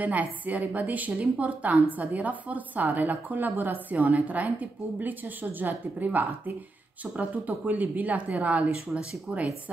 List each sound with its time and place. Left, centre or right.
0.0 s a woman's voice: right